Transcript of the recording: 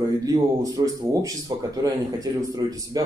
Справедливого устройства общества, которое они хотели устроить у себя.